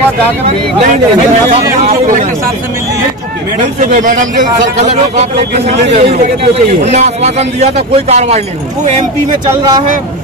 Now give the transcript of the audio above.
नहीं, मिल चुके मैडम जी, sir collector साहब लोग मिले थे, उन्होंने आश्वासन दिया था, कोई कार्रवाई नहीं हुई। वो एमपी में चल रहा है।